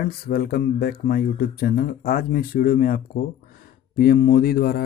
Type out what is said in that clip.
Friends, welcome back my YouTube channel. आज मैं इस वीडियो में आपको पीएम मोदी द्वारा